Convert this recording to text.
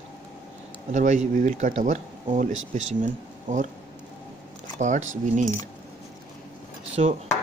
Otherwise we will cut our all specimen or the parts we need. So